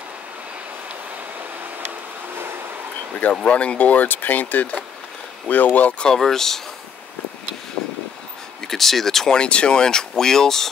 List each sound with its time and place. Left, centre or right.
3.4 s speech: left
5.9 s speech: centre
8.6 s speech: centre